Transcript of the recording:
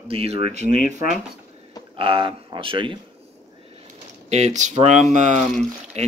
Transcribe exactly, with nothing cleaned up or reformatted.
These originated from. Uh, I'll show you. It's from um,